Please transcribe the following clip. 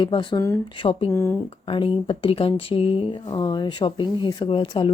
पासून शॉपिंग आणि पत्रिकांची शॉपिंग हे सगळं चालू.